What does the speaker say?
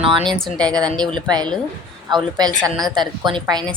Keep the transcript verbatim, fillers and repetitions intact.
Onions ఉంటాయి కదండి, ఉల్లిపాయలు, ఆ ఉల్లిపాయలు సన్నగా తరుక్కొని పైన.